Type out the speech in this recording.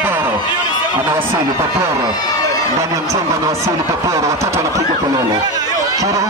Poporo anawasili, Poporo ndani ya mjengo anawasili, Poporo, watoto wanapiga kelele.